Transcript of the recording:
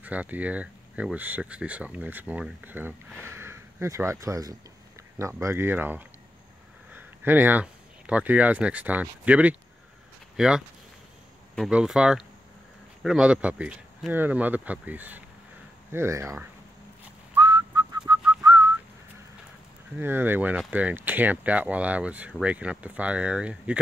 Out the air. It was 60 something this morning, so it's right pleasant. Not buggy at all. Anyhow, talk to you guys next time. Gibbity? Yeah? We'll build a fire? Where are them other puppies? There are them other puppies. There they are. Yeah, they went up there and camped out while I was raking up the fire area. You